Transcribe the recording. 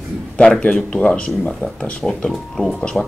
Tärkeä juttu taas ymmärtää tässä otteluruuhkassa, vaikka.